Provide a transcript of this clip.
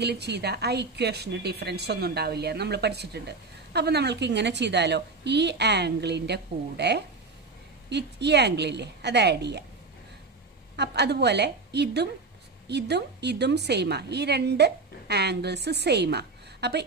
ചെയ്താൽ ആ ഇക്വേഷന് ഡിഫറൻസ് ഒന്നും ഉണ്ടാവില്ല, നമ്മൾ പഠിച്ചിട്ടുണ്ട്. അപ്പൊ നമ്മൾക്ക് ഇങ്ങനെ ചെയ്താലോ, ഈ ആംഗിളിന്റെ കൂടെ ഈ ആംഗിളില്ലേ അത് ആഡ് ചെയ്യാം. അതുപോലെ ഇതും ഇതും ഇതും സെയിമാ, ഈ രണ്ട് ആംഗിൾസ് സെയിമാ. അപ്പൊ